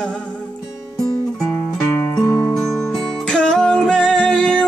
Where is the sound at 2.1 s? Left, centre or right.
Left.